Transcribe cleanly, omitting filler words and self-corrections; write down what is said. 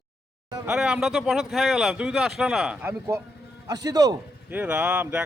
আরে আমরা তো প্রসাদ খাই গেলাম, তুমি তো আসলা না। আমি আসছি তো। এ রাম, দেখ।